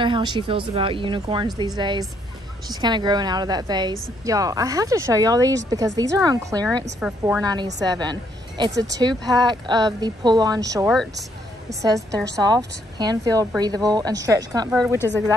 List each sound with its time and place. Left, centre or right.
0.0 s speech: centre
12.4 s speech: centre